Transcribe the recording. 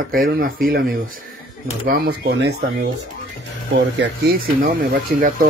A caer una fila, amigos. Nos vamos con esta, amigos, porque aquí si no me va a chingar todo.